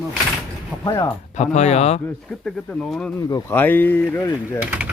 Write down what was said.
파파야. 파파야. 바나나, 그때 그때 나오는 그 과일을 이제.